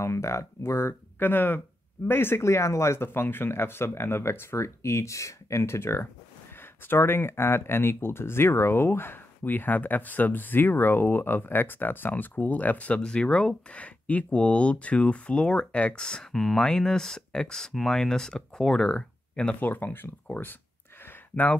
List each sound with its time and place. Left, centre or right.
0.0 s speech: left
1.2 s speech: left
2.0 s speech: left
3.1 s speech: left
6.5 s speech: left
13.0 s speech: centre
13.7 s speech: left; by 18.9 s centre
18.9 s a sound: left
19.6 s speech: left